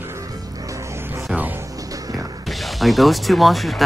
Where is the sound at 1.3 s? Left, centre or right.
Right.